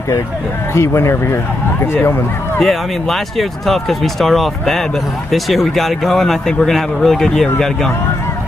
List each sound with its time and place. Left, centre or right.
0.7 s speech: left
2.6 s speech: centre